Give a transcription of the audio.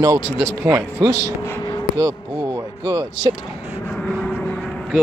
Know to this point. Fuß. Good boy. Good. Sit. Good.